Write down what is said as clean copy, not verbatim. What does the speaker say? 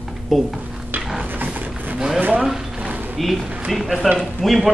Boom. Mueva. Y sí, está muy importante.